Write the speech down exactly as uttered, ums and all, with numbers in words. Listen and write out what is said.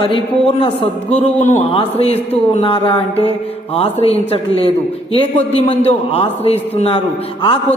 పరిపూర్ణ సద్గురువును ఆశ్రయిస్తూ ఉన్నారా అంటే ఆశ్రయించట్లేదు. ఏ కొద్ది మందో ఆశ్రయిస్తున్నారు. ఆ.